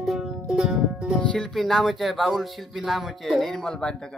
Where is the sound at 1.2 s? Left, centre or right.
Centre.